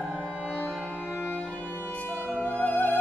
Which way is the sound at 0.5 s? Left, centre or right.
Left.